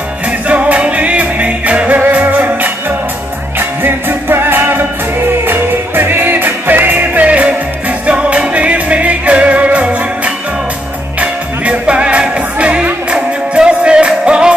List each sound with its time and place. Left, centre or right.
0.5 s music: right
3.5 s music: right; by 14.5 s centre